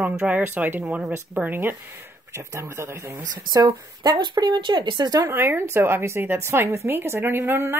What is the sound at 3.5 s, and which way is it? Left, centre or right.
Speech, right.